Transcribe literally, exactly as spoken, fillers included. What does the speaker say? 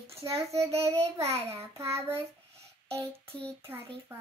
Closer than the published eighteen twenty-four.